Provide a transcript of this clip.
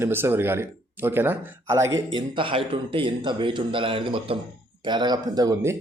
Centimetres పెరగాలి. ఓకేనా? అలాగే ఎంత హైట్ ఉంటే ఎంత వెయిట్ ఉండాలి అనేది మొత్తం పేరగా పెద్దగా ఉంది.